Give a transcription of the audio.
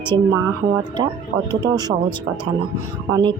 যে মা হওয়াটা অতটাও সহজ কথা না। অনেক।